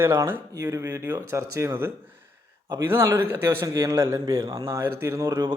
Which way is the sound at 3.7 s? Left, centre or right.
Right.